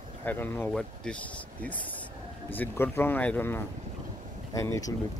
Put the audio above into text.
I don't know what this is. Is it goudron? I don't know. And it will be.